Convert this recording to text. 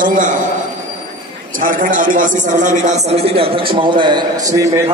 करूंगा झारखंड आदिवासी सरना विकास समिति के अध्यक्ष महोदय श्री मेघा।